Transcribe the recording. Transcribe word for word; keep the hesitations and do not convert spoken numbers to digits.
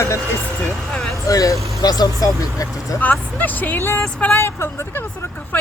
Nereden esti. Evet. Öyle rastlantısal bir aktivite. Aslında şehirler arası falan yapalım dedik ama sonra kafa.